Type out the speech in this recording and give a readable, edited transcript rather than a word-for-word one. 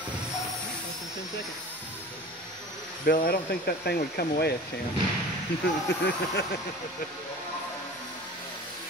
Less than 10 seconds. Bill, I don't think that thing would come away a chance.